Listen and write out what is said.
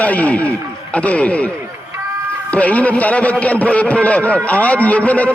അതെ, ട്രെയിന് തലവെക്കാൻ പോയപ്പോൾ ആ യൗവന.